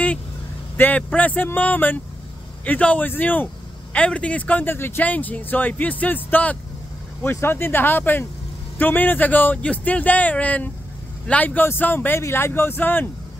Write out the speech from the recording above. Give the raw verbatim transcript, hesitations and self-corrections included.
The present moment is always new. Everything is constantly changing. So if you're still stuck with something that happened two minutes ago, you're still there, and life goes on, baby, life goes on.